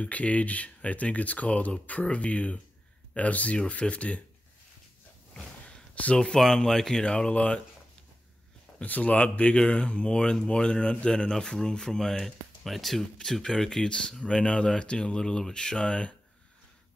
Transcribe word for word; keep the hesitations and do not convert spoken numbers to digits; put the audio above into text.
Cage. I think it's called a Purview F zero fifty. So far, I'm liking it out a lot. It's a lot bigger, more and more than, than enough room for my, my two, two parakeets. Right now, they're acting a little, little bit shy.